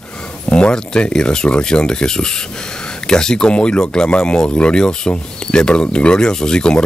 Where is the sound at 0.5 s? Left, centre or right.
Left.